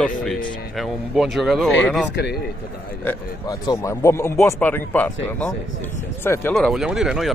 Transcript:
Fritz è un buon giocatore, no? Discreto, dai, discreto. Ma insomma, è un buon sparring partner, no? Sì. Senti, allora vogliamo dire, noi